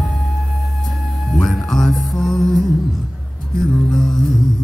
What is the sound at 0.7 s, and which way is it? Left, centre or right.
Music, centre.